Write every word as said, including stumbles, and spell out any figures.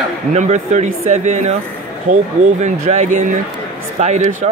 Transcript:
Number thirty-seven, Hope Woven Dragon Spider Shark.